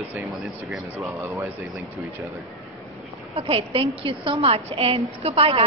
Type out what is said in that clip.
The same on Instagram as well, otherwise they link to each other. Okay, thank you so much, and goodbye, guys.